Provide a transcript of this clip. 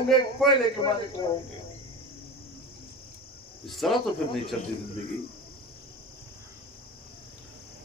होंगे, कोयले के मालिक वो होंगे। इस तरह तो फिर नहीं चलती जिंदगी।